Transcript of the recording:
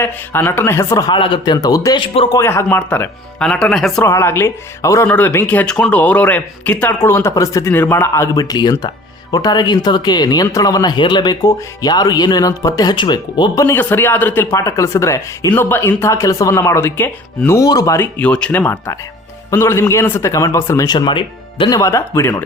ಆ ನಟನ ಹೆಸರು ಹಾಳಾಗುತ್ತೆ ಅಂತ ಉದ್ದೇಶಪೂರ್ವಕವಾಗಿ ಹಾಗೆ ಮಾಡ್ತಾರೆ. ಆ ನಟನ ಹೆಸರು ಹಾಳಾಗಲಿ, ಅವರ ನಡುವೆ ಬೆಂಕಿ ಹಚ್ಕೊಂಡು ಅವರವರೇ ಕಿತ್ತಾಡ್ಕೊಳ್ಳುವಂಥ ಪರಿಸ್ಥಿತಿ ನಿರ್ಮಾಣ ಆಗಿಬಿಟ್ಲಿ ಅಂತ. ಒಟ್ಟಾರೆಯಾಗಿ ಇಂಥದಕ್ಕೆ ನಿಯಂತ್ರಣವನ್ನು ಹೇರಲೇಬೇಕು. ಯಾರು ಏನು ಏನಂತ ಪತ್ತೆ ಹಚ್ಚಬೇಕು. ಒಬ್ಬನಿಗೆ ಸರಿಯಾದ ರೀತಿಯಲ್ಲಿ ಪಾಠ ಕಲಿಸಿದ್ರೆ ಇನ್ನೊಬ್ಬ ಇಂತಹ ಕೆಲಸವನ್ನು ಮಾಡೋದಕ್ಕೆ 100 ಬಾರಿ ಯೋಚನೆ ಮಾಡ್ತಾನೆ. ಒಂದು ವೇಳೆ ನಿಮ್ಗೆ ಏನನ್ಸುತ್ತೆ, ಕಮೆಂಟ್ ಬಾಕ್ಸಲ್ಲಿ ಮೆನ್ಷನ್ ಮಾಡಿ. ಧನ್ಯವಾದ ವಿಡಿಯೋ ನೋಡಿ.